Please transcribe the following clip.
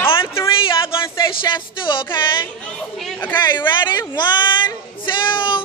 On three, y'all gonna say Chef Stew, okay? Okay, you ready? 1, 2,